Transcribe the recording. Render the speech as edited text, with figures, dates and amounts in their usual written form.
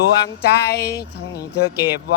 วงใจทั้งนี้เธอเก็บไว้